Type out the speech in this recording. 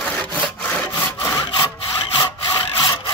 (no speech)